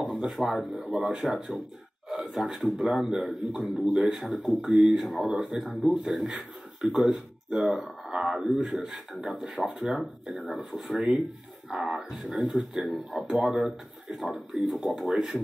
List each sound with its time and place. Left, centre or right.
0.1 s a man's voice: centre
2.0 s a man's voice: centre
9.6 s speech: right
9.8 s a man's voice: centre
11.7 s a man's voice: centre